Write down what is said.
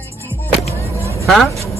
Huh?